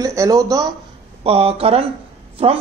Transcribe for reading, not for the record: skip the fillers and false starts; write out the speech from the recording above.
Allow the current from.